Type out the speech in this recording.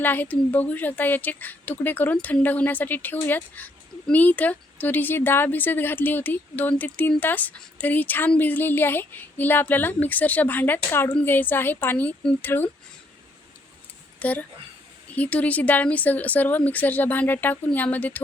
आहे. तुम्ही बघू शकता, याचे तुकडे करून थंड होण्यासाठी ठेवूयात. मी इथं तुरीची डाळ भिजत घातली होती 2 ते 3 तास, तर ही छान भिजलेली आहे. हिला आपल्याला मिक्सरच्या भांड्यात काढून घ्यायचं आहे पाणी निथळून. तर ही तुरीची डाळ मी सर्व मिक्सरच्या भांड्यात टाकून यामध्ये.